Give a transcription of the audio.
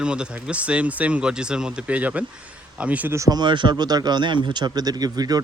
মধ্যে থাকবে, same same গর্জিসের মধ্যে পেয়ে যাবেন। আমি শুধু সময়ের স্বল্পতার কারণে আমি হচ্ছে আপনাদেরকে ভিডিও।